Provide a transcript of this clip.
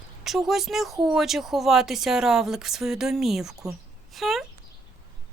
Чогось не хоче ховатися равлик в свою домівку. Хм?